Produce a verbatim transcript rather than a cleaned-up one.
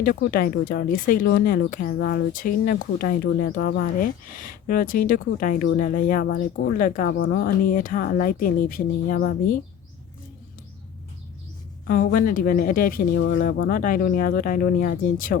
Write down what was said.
တစ်ခုတိုင်တိုကြတော့လေစိတ်လွန်းတယ်လို့ခံစားလို့ chain နှစ်ခုတိုင်တိုနဲ့သွားပါတယ်ပြီးတော့ chain တစ်ခုတိုင်တိုနဲ့လည်းရပါတယ်ကိုယ့်လက်ကပေါ့နော်အနေအထားအလိုက်တင်လေးဖြစ်နေရပါပြီ။ဟိုဘက်နဲ့ဒီဘက်နဲ့အတဲ့ဖြစ်နေရောလဲပေါ့နော်တိုင်တိုနေရဆိုတိုင်တိုနေရချင်းချုပ်။